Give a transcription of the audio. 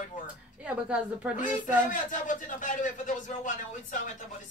Yeah, because the producer. Replay we are talking about, you know, by the way, for those who are wondering which song we are talking about.